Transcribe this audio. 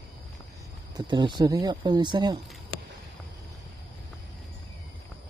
Kita telusuri yuk pemirsa yuk.